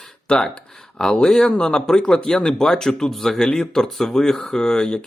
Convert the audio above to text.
Так, але, наприклад, я не бачу тут взагалі торцевих.